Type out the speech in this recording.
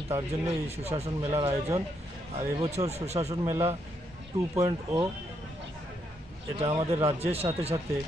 তার জন্য এই সুশাসন মেলার আয়োজন। আর এবছর সুশাসন মেলা 2.0, এটা আমাদের রাজ্যের সাথে সাথে।